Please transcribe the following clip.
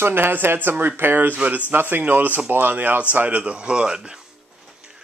This one has had some repairs, but it's nothing noticeable on the outside of the hood.